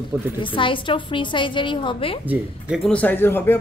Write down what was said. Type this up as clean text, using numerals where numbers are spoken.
প্রত্যেকটা সাইজটাও ফ্রি সাইজেরই হবে। জি, যে কোনো সাইজের হবে।